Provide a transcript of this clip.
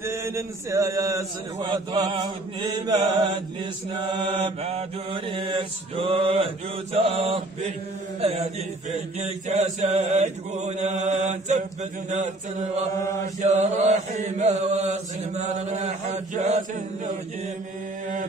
ننسى يا سلوى ودني ما دنسنا ما دوريس دودو تربي هذه فيك تسايد قونا تبتنا تنواش يا رحيمة وسلمان حجات النجيمين.